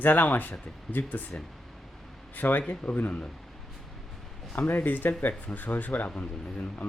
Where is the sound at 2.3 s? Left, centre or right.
Left.